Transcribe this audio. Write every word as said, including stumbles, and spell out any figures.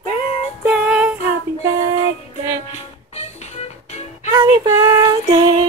Birthday, happy birthday, happy birthday.